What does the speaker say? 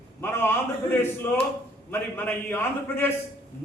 మనం ఆంధ్రప్రదేశ్లో మరి మన ఈ ఆంధ్రప్రదేశ్.